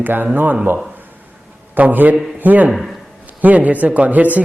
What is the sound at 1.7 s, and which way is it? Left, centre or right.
A man's voice, right.